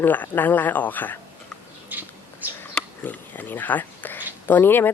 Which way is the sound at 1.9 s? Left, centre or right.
Right.